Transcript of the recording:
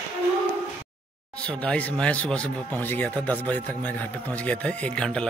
So guys, मैं सुबह सुबह पहुंच गया था, 10 बजे तक मैं घर पे पहुंच गया था। 1 घंटा।